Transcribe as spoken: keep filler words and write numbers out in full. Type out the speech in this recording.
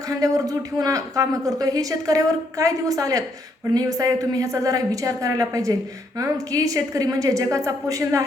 खांद्यावर जू ठेवून कामं करतोय. हे शेतकऱ्यावर काय दिवस आल्यात? फडणवीस साहेब, तुम्ही ह्याचा जरा विचार करायला पाहिजे हं, की शेतकरी म्हणजे जगाचा पोशिंदा.